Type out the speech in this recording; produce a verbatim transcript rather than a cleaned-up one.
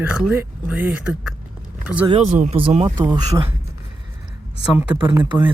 Чехли, бо я їх так позав'язував, позаматував, що сам тепер не пам'ятаю.